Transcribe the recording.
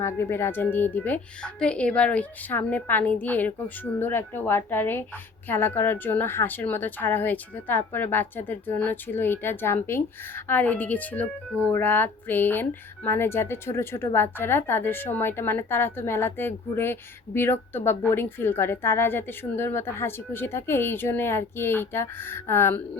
মাগরিবের আজান দিয়ে দিবে। তো এবার ওই সামনে পানি দিয়ে এরকম সুন্দর একটা ওয়াটারে খেলা করার জন্য হাঁসের মতো ছাড়া হয়েছিল। তারপরে বাচ্চাদের জন্য ছিল এইটা জাম্পিং, আর এদিকে ছিল ঘোড়া, ট্রেন, মানে যাতে ছোট ছোট বাচ্চারা তাদের সময়টা, মানে তারা তো মেলাতে ঘুরে বিরক্ত বা বোরিং ফিল করে, তারা যাতে সুন্দর মতন হাসি খুশি থাকে এই জন্যে আর কি এইটা।